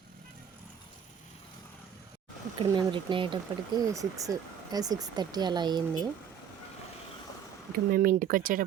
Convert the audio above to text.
ఇక్కడ మేము రిటర్న్ అయ్యేటప్పటికి 6, 6:30 అలా అయ్యింది. ఇంకా మేము ఇంటికి వచ్చేటప్పుడు.